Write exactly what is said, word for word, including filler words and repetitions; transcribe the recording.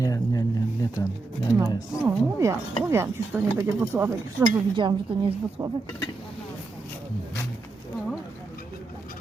Nie, nie, nie, nie ten. Nie, nie jest. No, no mówiłam, mówiłam ci, że to nie będzie Włocławek. Już razu widziałam, że to nie jest Włocławek. No.